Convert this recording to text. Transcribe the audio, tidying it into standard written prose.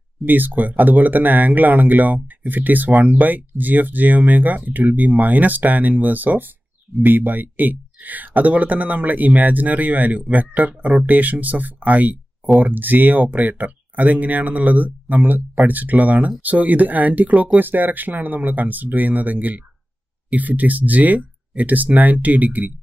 B square. അതുപോലെ തന്നെ angle ആണെങ്കിലോ, if it is 1 by g of j omega, it will be minus tan inverse of B by A. അതുപോലെ തന്നെ നമ്മളെ imaginary value, vector rotations of I or j operator, അതെങ്ങനെയാണെന്നുള്ളത് നമ്മൾ പഠിച്ചിട്ടുള്ളതാണ്. So ഇത് anti clock vice ഡയറക്ഷനിലാണ് നമ്മൾ consider ചെയ്യുന്നതെങ്കിൽ, if it is j, it is 90 degree.